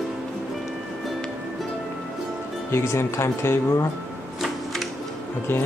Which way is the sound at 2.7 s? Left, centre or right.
Left.